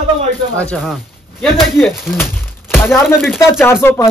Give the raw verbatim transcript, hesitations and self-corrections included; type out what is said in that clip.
Item. अच्छा हाँ, ये देखिए, बाजार में बिकता चार सौ।